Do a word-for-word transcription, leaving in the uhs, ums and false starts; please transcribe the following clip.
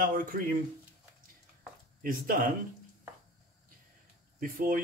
Our cream is done. Before